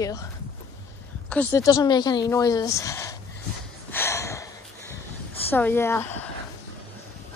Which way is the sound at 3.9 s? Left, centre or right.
Centre.